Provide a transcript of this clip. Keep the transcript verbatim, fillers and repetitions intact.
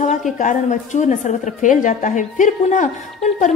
हवा के कारण वह चूर्ण सर्वत्र फैल जाता है। फिर पुनः उन पर।